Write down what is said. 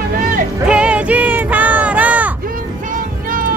퇴진하라!